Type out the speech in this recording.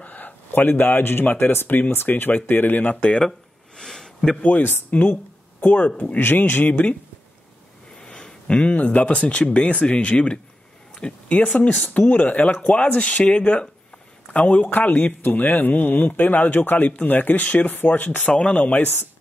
qualidade de matérias-primas que a gente vai ter ali na Tera. Depois, no corpo, gengibre. Dá para sentir bem esse gengibre. E essa mistura, ela quase chega a um eucalipto, né? Não, não tem nada de eucalipto, não é aquele cheiro forte de sauna não, mas